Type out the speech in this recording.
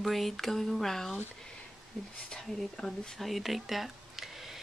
Braid going around and just tied it on the side like that.